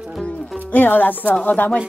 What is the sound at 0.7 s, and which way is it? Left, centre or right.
Music, left.